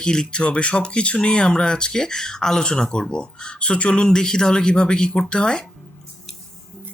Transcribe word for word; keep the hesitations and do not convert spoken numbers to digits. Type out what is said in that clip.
কি লিখতে হবে, সব কিছু নিয়ে আমরা আজকে আলোচনা করব। সো চলুন দেখি তাহলে কিভাবে কি করতে হয়।